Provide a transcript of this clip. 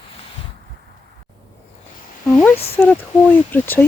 А ось серед хвої.